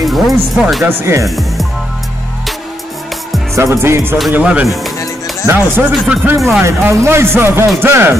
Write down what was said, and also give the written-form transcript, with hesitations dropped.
Rose Vargas in. 17 serving 11. Now serving for Creamline, Alyssa Valdez.